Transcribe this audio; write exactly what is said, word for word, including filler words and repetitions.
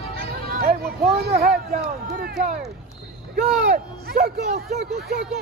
Hey, we're pulling her head down. Get her tired. Good. Circle, circle, circle.